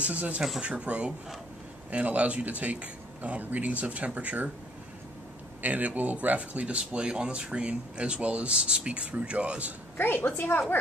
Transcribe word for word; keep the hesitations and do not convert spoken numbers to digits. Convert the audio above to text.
This is a temperature probe and allows you to take um, readings of temperature, and it will graphically display on the screen as well as speak through JAWS. Great, let's see how it works.